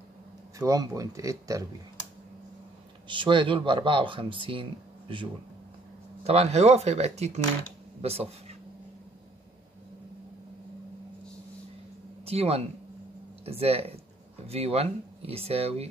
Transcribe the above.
في 1.8 تربيع. الشوية دول ب54 جول. طبعا هيقف، هيبقى T 2 بصفر. T 1 زائد V 1 يساوي.